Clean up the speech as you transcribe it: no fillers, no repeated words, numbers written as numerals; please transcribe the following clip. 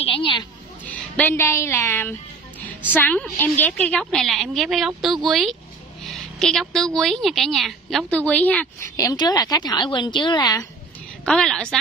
Cả nhà. Bên đây là sắn, em ghép cái gốc này là em ghép cái gốc tứ quý. Cái gốc tứ quý nha cả nhà, gốc tứ quý ha. Thì em trước là khách hỏi Quỳnh chứ là có cái loại sắn.